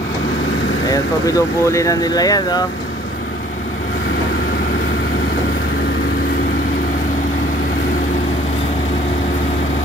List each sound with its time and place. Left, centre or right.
0.8 s speech: centre